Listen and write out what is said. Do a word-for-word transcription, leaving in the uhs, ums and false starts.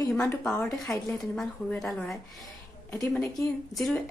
সিমানটো পাৱাৰতে খাই দিলেহেঁতেন ইমান সৰু এটা ল'ৰাই। এটি মানে কি যিটো।